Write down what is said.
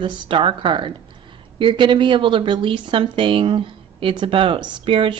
The Star card. You're going to be able to release something. It's about spiritual.